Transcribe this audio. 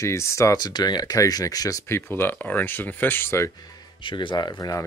She's started doing it occasionally because she has people that are interested in fish, so she goes out every now and